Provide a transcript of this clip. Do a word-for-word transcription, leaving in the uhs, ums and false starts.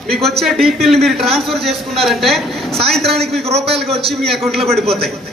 మీకు వచ్చే డీపీలు మీరు ట్రాన్స్ఫర్ చేసుకున్నారంటే సాయంత్రానికి మీకు రూపాయలుగా వచ్చి మీ అకౌంట్లో పడిపోతాయి.